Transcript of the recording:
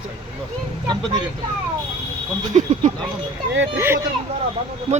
Company rate, company rate, ಲಾಭ.